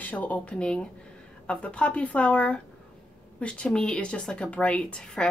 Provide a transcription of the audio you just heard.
Opening of the Poppyflower, which to me is just like a bright, fresh